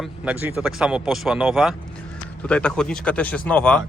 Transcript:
Nagrzejnica tak samo poszła nowa. Tutaj ta chłodniczka też jest nowa.